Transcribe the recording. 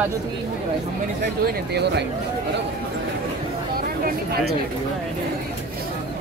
બાજુથી શું કહેવાય, સામેની સાઈડ જોઈને તે રાઈટ, બરાબર.